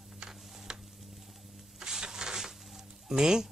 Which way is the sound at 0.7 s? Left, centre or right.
Right.